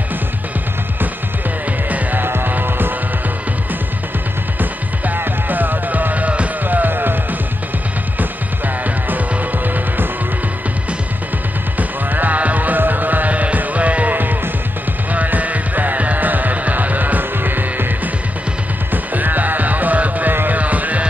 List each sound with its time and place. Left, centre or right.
1.9 s music: right
4.6 s music: right
12.1 s music: right
19.1 s music: right